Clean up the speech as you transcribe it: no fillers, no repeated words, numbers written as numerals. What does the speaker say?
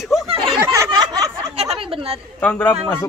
Tapi benar. Tahun berapa masuk?